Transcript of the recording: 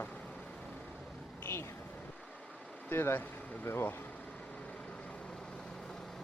I tyle by było.